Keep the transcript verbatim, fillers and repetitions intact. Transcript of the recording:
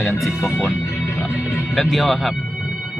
กันสิบกว่าคนก็แป๊บเดียวอะครับ